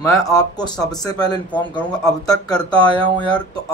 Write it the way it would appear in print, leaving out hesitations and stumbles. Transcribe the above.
मैं आपको सबसे पहले इन्फॉर्म करूंगा। अब तक करता आया हूं यार, तो।